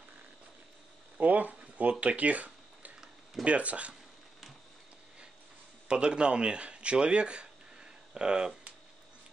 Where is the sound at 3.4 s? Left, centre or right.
Right.